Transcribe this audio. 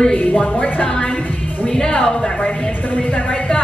3. One more time. We know that right hand's going to leave that right thigh.